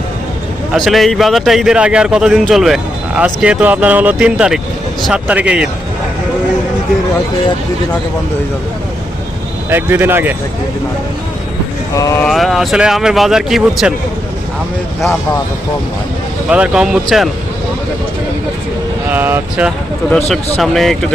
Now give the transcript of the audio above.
আসলে এই বাজারটা ঈদের আগে আর কতদিন চলবে? আজকে তো আপনার হলো 3 তারিখ, 7 তারিখে ঈদ। ওই ঈদের হয়তো এক দুদিন আগে বন্ধ হয়ে যাবে। এক দুই দিন আগে। এক দুই দিন আগে। আসলে আমের বাজার কি বুঝছেন? আমের দাম বাজার কম হয়। বাজার কম বুঝছেন? আচ্ছা, তো দর্শক সামনে একটু।